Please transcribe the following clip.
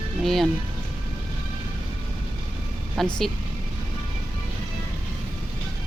Ayan. Pansit.